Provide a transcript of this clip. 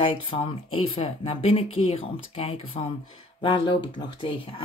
Tijd van even naar binnen keren om te kijken van waar loop ik nog tegenaan.